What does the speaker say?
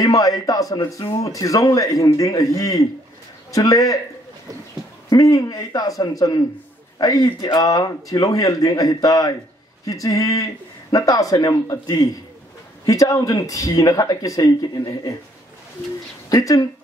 Keima eitahsan a chu thi jongle hing ding ahi. Chule mihing eitahsan chan a itia thi louhel ding ahitai. Hiche hi natahsan em ati. Hiche a chun thina khat akisei kit in ahi. Hichun.